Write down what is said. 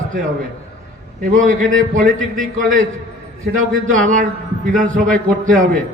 আসতে হবে। এবং এখানে পলিটেকনিক কলেজ, সেটাও কিন্তু আমার বিধানসভায় করতে হবে।